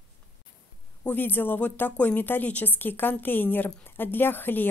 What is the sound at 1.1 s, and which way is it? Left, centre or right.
Speech, left.